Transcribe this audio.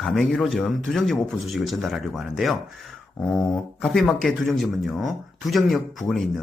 가맹 1호점 두정점 오픈 소식을 전달하려고 하는데요. 카페마켓 두정점은요, 두정역 부근에 있는